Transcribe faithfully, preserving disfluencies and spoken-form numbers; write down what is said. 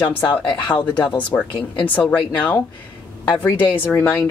Jumps out at how the devil's working. And so right now, every day is a reminder.